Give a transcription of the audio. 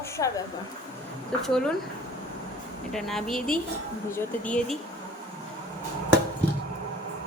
সমস্যার ব্যাপার। তো চলুন এটা নামিয়ে দিই, ভিজোতে দিয়ে দিই।